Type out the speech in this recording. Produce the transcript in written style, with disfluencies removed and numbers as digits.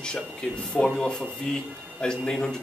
Okay, the formula for V is 900.